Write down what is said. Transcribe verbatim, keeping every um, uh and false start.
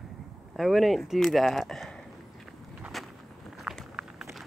I wouldn't do that.